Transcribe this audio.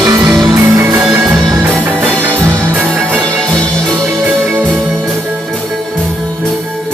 (no speech)